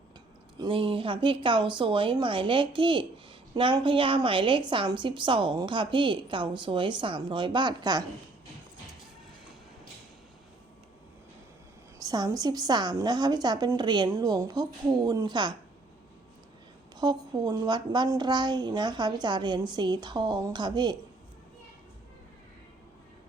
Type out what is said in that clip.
นี่ค่ะพี่เก่าสวยหมายเลขที่นางพญาหมายเลข32ค่ะพี่เก่าสวย300 บาทค่ะ33นะคะพี่จ๋าเป็นเหรียญหลวงพ่อคูณค่ะ พ่อคูณวัดบ้านไร่นะคะพี่จ๋าเหรียญสีทองค่ะพี่